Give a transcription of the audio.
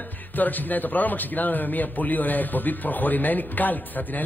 Τώρα ξεκινάει το πρόγραμμα, ξεκινάμε με μια πολύ ωραία εκπομπή, προχωρημένη, καλτ θα την